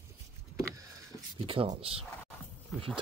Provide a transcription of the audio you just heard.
Because if you